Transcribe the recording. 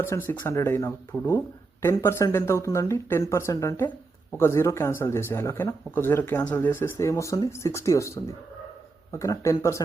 600 అయినప్పుడు 10% ఎంత అవుతుందండి? 10% అంటే ఒక జీరో క్యాన్సిల్ చేసేయాలి. ఓకేనా? ఒక జీరో క్యాన్సిల్ చేసేస్తే ఏమొస్తుంది? 60 వస్తుంది. ఓకేనా? 10%